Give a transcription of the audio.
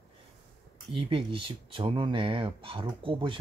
220 전원에 바로 꼽으셔.